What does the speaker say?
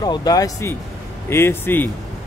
Fraudar esse.